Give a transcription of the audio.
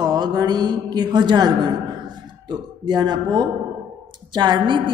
100 ગણી કે 1000 ગણી? તો ધ્યાન આપો, 4ની.